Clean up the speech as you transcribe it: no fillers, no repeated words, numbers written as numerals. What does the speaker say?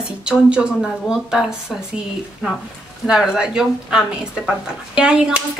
Así chonchos, unas botas, así, no, la verdad yo amé este pantalón. Ya llegamos.